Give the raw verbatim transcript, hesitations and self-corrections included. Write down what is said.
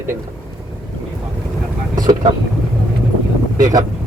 นิดนึงครับ สุดครับ นี่ครับ